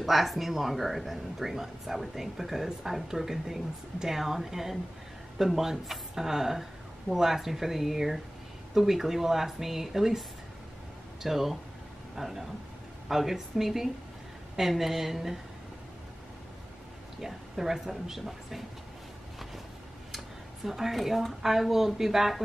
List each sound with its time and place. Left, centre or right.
0.0 s speech: centre
11.2 s speech: centre
17.2 s speech: centre
20.6 s speech: centre